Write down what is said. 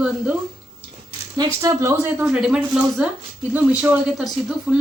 ಒಂದು next blouse ಐತೆ ನೋಡಿ, ರೆಡಿಮೇಡ್ ಬ್ಲೌಸ್. ಇದನ್ನು ಮಿಶೋ ಒಳಗೆ ತರಿಸಿದ್ದು. ಫುಲ್.